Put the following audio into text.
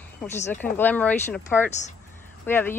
Which is a conglomeration of parts. We have a